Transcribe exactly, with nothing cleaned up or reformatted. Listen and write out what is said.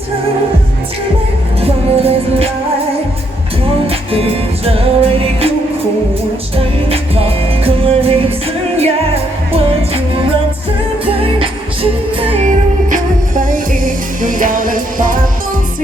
เธอที่ไม่ฟังอะไรสลายเพราะได้เจออะไรที่คู่ควรฉันขอคนละให้กับสัญญาว่าจะรักเธอไปฉันไม่ต้องการใครอีกดวงดาวและฟ้าต้อง